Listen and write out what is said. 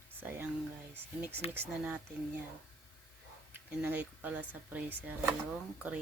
So, ayan guys, i-mix-mix na natin yan. Linagay ko pala sa freezer yung cream.